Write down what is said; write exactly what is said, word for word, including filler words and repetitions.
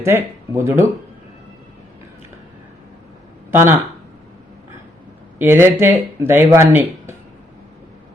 అయితే బుధుడు తన ఏదైతే దైవాన్ని.